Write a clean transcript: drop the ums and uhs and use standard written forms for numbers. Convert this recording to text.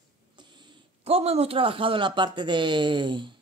¿Cómo hemos trabajado la parte de